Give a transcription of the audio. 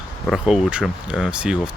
Враховуючи всі його.